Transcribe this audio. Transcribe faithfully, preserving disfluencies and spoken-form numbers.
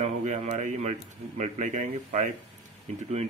हो गया हमारा ये, मल्टीप्लाई करेंगे five into two.